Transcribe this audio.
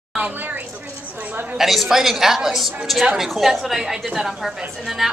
And he's fighting Atlas, which is pretty cool. That's what I did that on purpose. And then that.